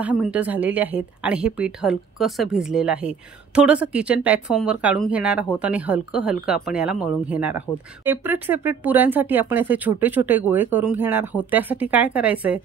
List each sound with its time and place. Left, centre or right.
0.0 s a woman's voice: centre